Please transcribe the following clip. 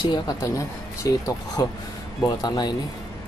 Ya katanya si toko bawah tanah ini.